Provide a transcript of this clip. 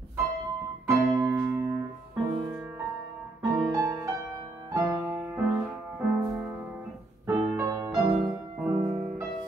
(no speech)